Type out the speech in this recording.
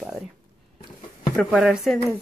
Padre. Prepararse.